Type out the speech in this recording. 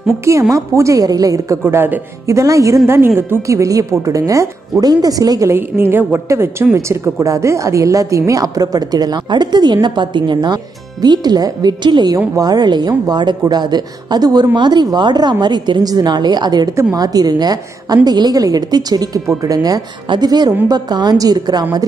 முக்கியமா பூஜை அறையில இருக்கக்கூடாது. இதெல்லாம் இருந்தா நீங்க தூக்கி வெளியே போட்டுடுங்க. உடைந்த சிலைகளை நீங்க ஒட்ட வச்சும் வச்சிருக்க கூடாது. அது எல்லாத்தையுமே அப்புறப்படுத்திடலாம். அடுத்தது என்ன பாத்தீங்கன்னா, வீட்டுல வெற்றிலையும் வாழலையும் வாடக்கூடாது. அது ஒரு மாதிரி வாடுற மாதிரி தெரிஞ்சதுனாலே அதை எடுத்து மாத்திருங்க. அந்த இலைகளை எடுத்து செடிக்கு போட்டுடுங்க. அதுவே ரொம்ப காஞ்சி இருக்கிற மாதிரி.